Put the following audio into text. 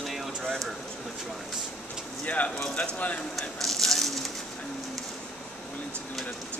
Driver electronics. Yeah, well, that's why I'm willing to do it at